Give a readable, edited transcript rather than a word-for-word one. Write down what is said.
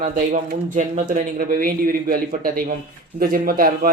தெய்வம். முன் ஜென்மத்தில் நீங்கள் வேண்டி விரும்பி வழிபட்ட தெய்வம். இந்த ஜென்மத்தை.